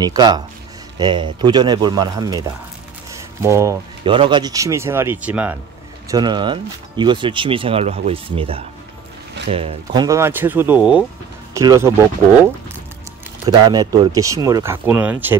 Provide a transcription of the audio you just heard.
니까 예, 도전해 볼 만합니다. 뭐 여러 가지 취미생활이 있지만 저는 이것을 취미생활로 하고 있습니다. 예, 건강한 채소도 길러서 먹고 그 다음에 또 이렇게 식물을 가꾸는